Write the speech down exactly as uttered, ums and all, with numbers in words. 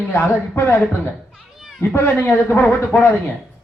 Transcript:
நீங்க அக இப்பவே அகற்றுங்க. இப்பவே நீங்க அதுக்கப்புறம் ஓட்டு போடாதீங்க.